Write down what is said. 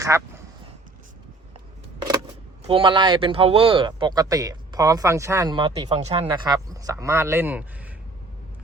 ครับ พวงมาลัยเป็น power ปกติพร้อมฟังก์ชัน multi function นะครับ สามารถเล่น